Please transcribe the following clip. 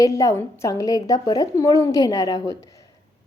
लावून चांगले एकदा परत मळून घेणार आहोत.